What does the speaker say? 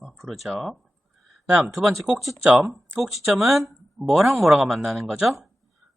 부르죠. 다음 두 번째 꼭지점. 꼭지점은 뭐랑 뭐랑가 만나는 거죠?